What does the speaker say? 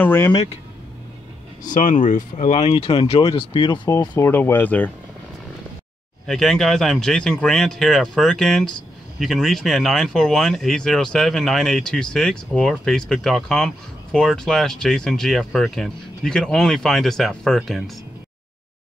Panoramic sunroof, allowing you to enjoy this beautiful Florida weather. Again, guys, I'm Jason Grant here at Firkins. You can reach me at 941-807-9826 or facebook.com/JasonG at Firkins. You can only find us at Firkins.